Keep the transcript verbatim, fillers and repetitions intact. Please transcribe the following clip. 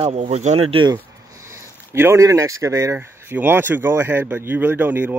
Now what we're gonna do, you don't need an excavator. If you want to, go ahead, but you really don't need one.